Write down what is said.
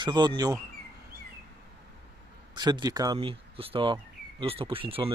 Przewodnią przed wiekami został poświęcony.